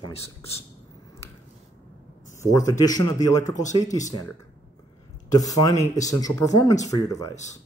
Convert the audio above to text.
26. Fourth edition of the Electrical Safety Standard, defining essential performance for your device.